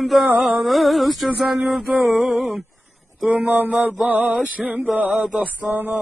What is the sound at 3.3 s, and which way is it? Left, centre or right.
Mantra, right.